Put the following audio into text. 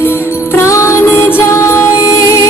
प्राण जाए।